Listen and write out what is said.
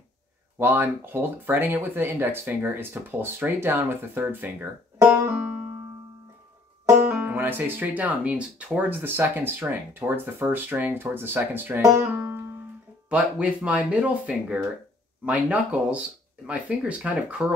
while I'm fretting it with the index finger is to pull straight down with the third finger. And when I say straight down, it means towards the second string, towards the first string, towards the second string. But with my middle finger, my knuckles, my fingers kind of curl.